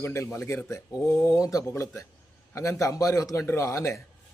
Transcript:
ಗುಂಡಿಲಿ ಮಲಗಿರುತ್ತೆ, ಓ ಅಂತ ಬೊಗಳುತ್ತೆ. ಹಾಗಂತ ಅಂಬಾರಿ ಹೊತ್ಕೊಂಡಿರೋ ಆನೆ.